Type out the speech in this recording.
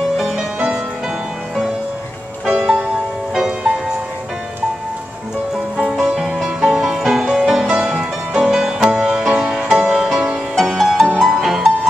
(no speech)